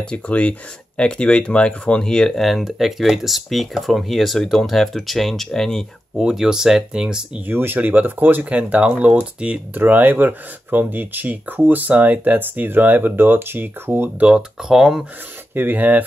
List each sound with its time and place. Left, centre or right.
0.0 s speech: left
2.4 s speech: centre
6.1 s speech: centre
7.4 s speech: right
8.5 s speech: right
9.8 s speech: right
14.6 s speech: centre
15.5 s speech: right